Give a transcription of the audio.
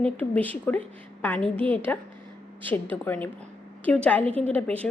একটু বেশি করে পানি দিয়ে এটা সেদ্ধ করে নেব। কেউ চাইলে কিন্তু এটা প্রেশার